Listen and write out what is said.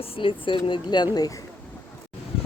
Це не для них.